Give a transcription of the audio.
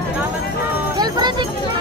Girlfriend.